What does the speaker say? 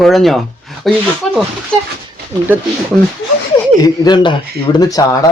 കുഴഞ്ഞോ? അയ്യോ, ഇതുണ്ടാ ഇവിടുന്ന് ചാടാൻ.